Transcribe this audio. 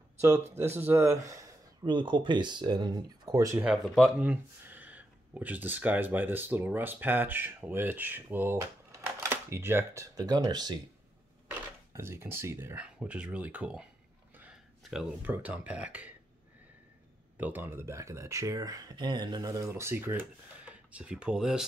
So this is a really cool piece, and of course you have the button, which is disguised by this little rust patch, which will eject the gunner's seat, as you can see there, which is really cool. It's got a little proton pack built onto the back of that chair. And another little secret is if you pull this,